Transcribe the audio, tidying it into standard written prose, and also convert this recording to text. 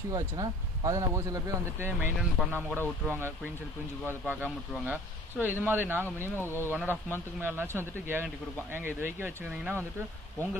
Issue ஆச்சுன்னா அதை நான் ஒரு சில பேர் வந்துட்டு மெயின்டைன் பண்ணாமல் கூட விட்டுருவாங்க. குயின் செல் பிரிஞ்சு போக அதை பார்க்காம விட்டுருவாங்க. ஸோ இது மாதிரி நாங்கள் மினிமம் 1.5 மந்த்துக்கு மேலேனாச்சும் வந்துட்டு கேரண்டி கொடுப்போம். எங்கள் இது வரைக்கும் வச்சுருந்தீங்கன்னா வந்துட்டு உங்களுக்கு.